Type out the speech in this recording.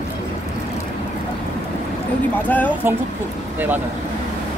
여기 맞아요? 성수품. 네, 맞아요.